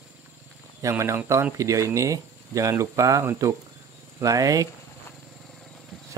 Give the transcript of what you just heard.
Yang menonton video ini, jangan lupa untuk like,